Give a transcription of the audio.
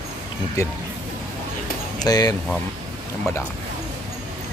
มันเตียน ใส่หอมธรรมดา